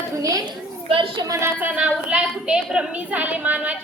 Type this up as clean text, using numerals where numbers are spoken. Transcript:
जुने. स्पर्श मनाचा ना उरलाय कुठे, भ्रमी झाले मानवाचे.